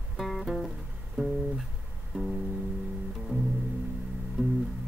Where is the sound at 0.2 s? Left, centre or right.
Centre.